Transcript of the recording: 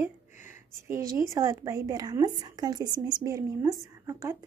Свежий salat bay beramiz, kalsiy смесь bermaymiz, faqat.